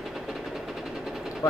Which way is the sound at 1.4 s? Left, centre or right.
Left.